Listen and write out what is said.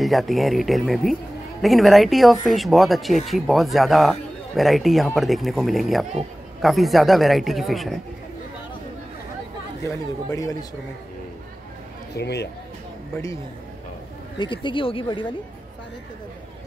मिल जाती हैं रिटेल में भी, लेकिन variety of fish बहुत अच्छी अच्छी, बहुत ज़्यादा वैरायटी यहाँ पर देखने को मिलेंगी आपको। काफ़ी ज़्यादा वैरायटी की फ़िश है। ये वाली देखो, बड़ी वाली सुरमई। सुरमैया। बड़ी है। ये कितने की होगी बड़ी वाली?